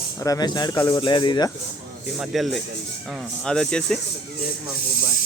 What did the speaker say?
రమేష్ నాయుడు కలుగుర్ల. అది ఇదా ఈ మధ్యలో? అది వచ్చేసి.